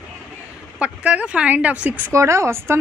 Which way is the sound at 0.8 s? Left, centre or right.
Centre.